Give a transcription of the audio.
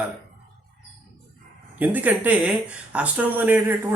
ఎందుకంటే అష్టమం అనేటటువంటి